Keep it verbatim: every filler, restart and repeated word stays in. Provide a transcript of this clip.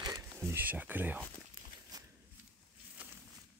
Liścia kryją.